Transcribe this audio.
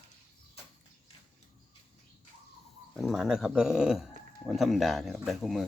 มันหมานนะครับเด้อ มันธรรมดานะครับ ได้คู่มื้อ